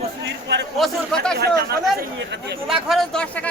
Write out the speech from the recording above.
প্রচুর কথা শোনেন, তোলা খরচ 10 টাকা।